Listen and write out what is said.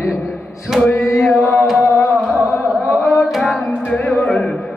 서여간들.